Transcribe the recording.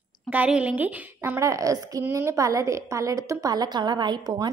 കാര്യമില്ലെങ്കിൽ നമ്മുടെ സ്കിന്നിന് പലയിടത്തും പല കളറായി പോകാൻ.